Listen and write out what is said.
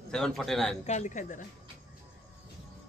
749। कहाँ दिखाई दे रहा है?